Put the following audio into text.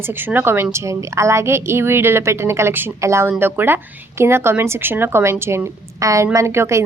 సెక్షన్లో కామెంట్ చేయండి. అలాగే ఈ వీడియోలో పెట్టిన కలెక్షన్ ఎలా ఉందో కూడా కింద కామెంట్ సెక్షన్లో కామెంట్ చేయండి. అండ్ మనకి ఒక